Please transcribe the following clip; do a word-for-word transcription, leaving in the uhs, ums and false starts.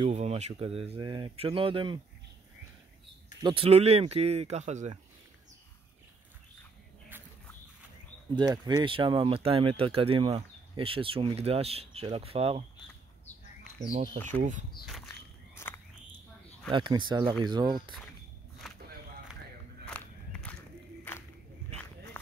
או משהו כזה, זה פשוט מאוד הם לא צלולים, כי ככה זה. זה הכביש, שם מאתיים מטר קדימה יש איזשהו מקדש של הכפר, זה מאוד חשוב. זה הכניסה לריזורט.